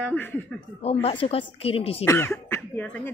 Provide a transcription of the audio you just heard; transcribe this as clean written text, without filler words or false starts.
Oh, Mbak suka kirim di sini ya? Biasanya.